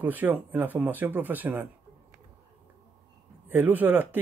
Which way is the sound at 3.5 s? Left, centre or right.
Right.